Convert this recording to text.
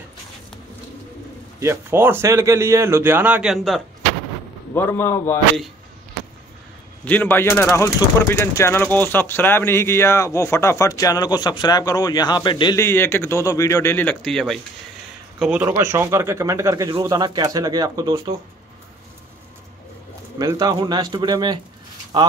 ये for sale के लिए लुधियाना के अंदर वर्मा भाई। जिन भाइयों ने राहुल super pigeon channel को सब्सक्राइब नहीं किया वो फटाफट चैनल को सब्सक्राइब करो। यहाँ पे डेली एक एक दो दो वीडियो डेली लगती है भाई। कबूतरों का शौक करके कमेंट करके जरूर बताना कैसे लगे आपको दोस्तों। मिलता हूँ नेक्स्ट वीडियो में। आप।